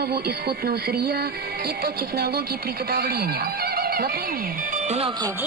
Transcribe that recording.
Исходного сырья и по технологии приготовления. Например, многие.